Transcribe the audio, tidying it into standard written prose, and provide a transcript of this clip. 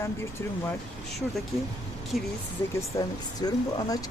Bir türüm var. Şuradaki kiviyi size göstermek istiyorum. Bu anaç.